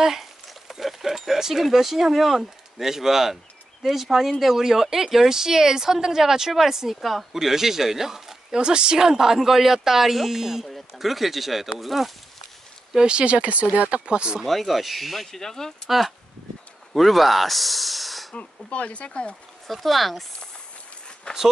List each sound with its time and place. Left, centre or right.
0.2 s speech: centre
7.0 s speech: centre
7.3 s speech: centre
8.5 s speech: right; by 12.1 s centre
12.9 s speech: right
13.2 s speech: right
14.0 s speech: right
14.4 s speech: centre
15.4 s speech: centre
16.9 s speech: centre
18.3 s speech: left
19.7 s speech: centre
21.3 s speech: left